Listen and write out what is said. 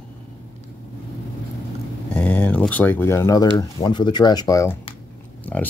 And it looks like we got another one for the trash pile. Not a